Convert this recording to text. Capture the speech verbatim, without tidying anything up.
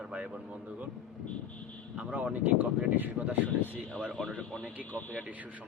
ভাই বোন বন্ধুগণ, আমরা অনেকেই কপিরাইট ইস্যুর কথা শুনেছি, আবার অনেকেই কপিরাইট ইস্যু।